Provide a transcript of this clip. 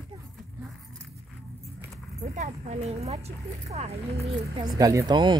Cuidado pra nenhuma te picar em mim também. As galinhas estão.